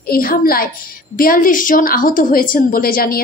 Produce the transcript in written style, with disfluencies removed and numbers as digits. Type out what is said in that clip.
এই হামলায় ৪২ জন আহত হয়েছেন বলে জানিয়েছে।